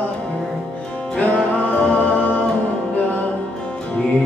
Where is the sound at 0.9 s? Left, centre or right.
Centre.